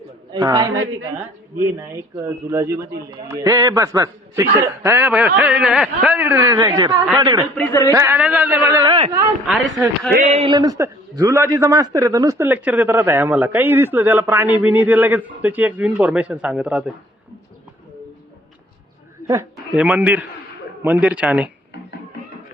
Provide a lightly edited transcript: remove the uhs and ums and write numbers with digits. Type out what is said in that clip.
काय माहिती का, हे ना एक झुलॉजी मध्ये. हे बस बस, शिक्षक ए, ए, ए, ए, ए, इकडे, इकडे, इकडे, पळ तिकडे. ए, अरे, अरे, अरे, अरे, अरे. अरे सर. हे इला नुसतं झुलॉजीचा मास्तर आहे तर नुसतं लेक्चर देत राहत आहे आम्हाला. काही दिसलं त्याला प्राणी बिनी, ते लगेच त्याची एक इन्फॉर्मेशन सांगत राहते. हे मंदिर, मंदिर छान आहे.